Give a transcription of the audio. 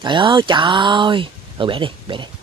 Trời ơi trời. Ừ bẻ đi, bẻ đi.